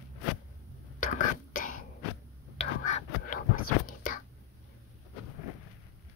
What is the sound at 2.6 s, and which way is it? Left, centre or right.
Whispering, left.